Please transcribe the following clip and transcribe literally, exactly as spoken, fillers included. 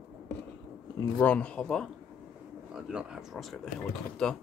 And Ron Hover. I do not have Roscoe the Helicopter.